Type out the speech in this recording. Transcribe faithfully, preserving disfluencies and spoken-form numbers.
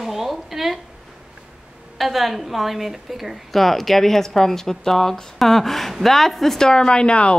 Hole in it, and then Molly made it bigger. God, Gabby has problems with dogs. Uh, that's the storm I know.